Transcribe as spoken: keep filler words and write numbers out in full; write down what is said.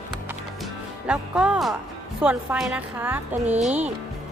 แล้วก็ส่วนไฟนะคะตัวนี้